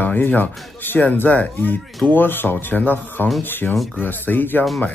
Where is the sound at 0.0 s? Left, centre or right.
Left.